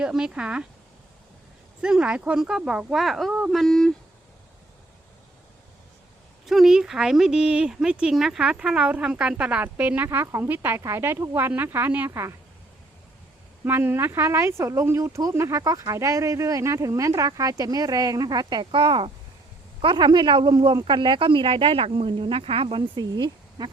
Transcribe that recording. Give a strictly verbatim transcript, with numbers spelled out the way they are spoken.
อะไหมคะ ซึ่งหลายคนก็บอกว่า เออมัน ช่วงนี้ขายไม่ดีไม่จริงนะคะ ถ้าเราทำการตลาดเป็นนะคะ ของพี่ต่ายขายได้ทุกวันนะคะ เนี่ยค่ะ มันนะคะไลฟ์สดลง YouTube นะคะ ก็ขายได้เรื่อยๆนะถึงแม้ราคาจะไม่แรงนะคะ แต่ก็ ก็ทำให้เรารวมๆกันแล้วก็มีรายได้หลักหมื่นอยู่นะคะ บอนสี